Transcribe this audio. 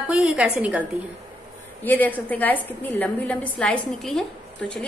आपको ये कैसे निकलती है। ये देख सकते हैं गाइस कितनी लंबी लंबी स्लाइस निकली है। तो चलिए।